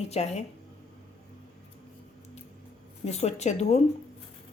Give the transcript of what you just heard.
आहे. मी स्वच्छ धुवून.